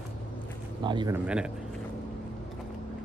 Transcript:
Not even a minute.